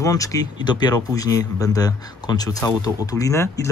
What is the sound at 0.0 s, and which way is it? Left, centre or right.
Speech, centre.